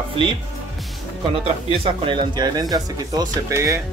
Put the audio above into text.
Flip con otras piezas, con el antiadherente, hace que todo se pegue.